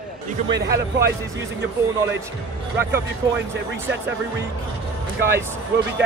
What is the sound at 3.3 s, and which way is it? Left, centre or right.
Speech, right.